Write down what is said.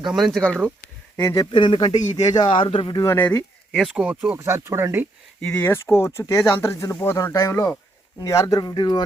గమనించగలరు. నేను చెప్పేది ఎందుకంటే ఈ తేజ ఆరుద్ర 52 అనేది వేసుకోవచ్చు. ఒకసారి చూడండి, ఇది వేసుకోవచ్చు. తేజ అంతరించిన పోతున్న టైంలో ఈ ఆరుద్ర 52.